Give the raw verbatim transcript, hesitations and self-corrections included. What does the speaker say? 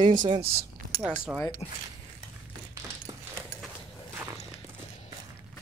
Since last night.